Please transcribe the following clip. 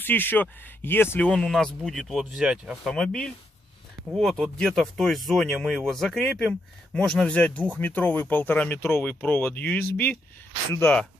Еще, если он у нас будет вот взять автомобиль, вот где-то в той зоне мы его закрепим. Можно взять двухметровый, полтораметровый провод USB сюда.